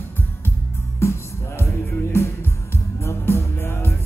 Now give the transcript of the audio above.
Стаи людей направляются.